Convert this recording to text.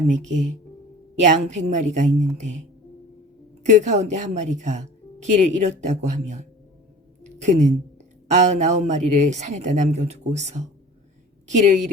사람에게 양 100마리가 있는데 그 가운데 한 마리가 길을 잃었다고 하면 그는 99마리를 산에다 남겨두고서 길을